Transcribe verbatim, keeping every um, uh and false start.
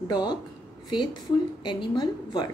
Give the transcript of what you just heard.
Dog, faithful animal word.